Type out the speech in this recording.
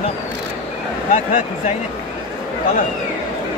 هاك هاك زينة. خلاص.